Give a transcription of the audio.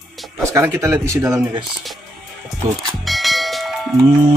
Nah, sekarang kita lihat isi dalamnya guys. Tuh.